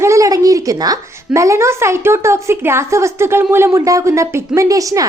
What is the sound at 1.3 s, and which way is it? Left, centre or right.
A woman's voice, right.